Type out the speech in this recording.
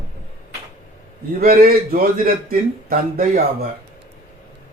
இவரே ஜோதிடத்தின் தந்தை ஆவார்.